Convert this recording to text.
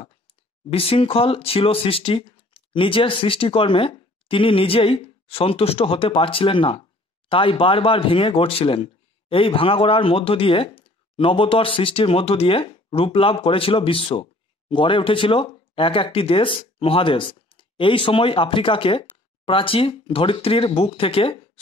বিশৃঙ্খল ছিল সৃষ্টি। নিজের সৃষ্টিকর্মে তিনি নিজেই সন্তুষ্ট হতে পারছিলেন না, তাই বারবার ভেঙে গড়ছিলেন। এই ভাঙা গড়ার মধ্য দিয়ে, নবতর সৃষ্টির মধ্য দিয়ে রূপলাভ করেছিল বিশ্ব, গড়ে উঠেছিল এক একটি দেশ, মহাদেশ। এই সময় আফ্রিকাকে প্রাচী ধরিত্রীর বুক থেকে।